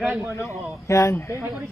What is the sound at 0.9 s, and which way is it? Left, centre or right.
Speech, left.